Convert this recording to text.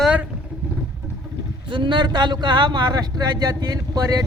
तर जुन्नर तालुका हा महाराष्ट्र राज्यातील पर्यटन.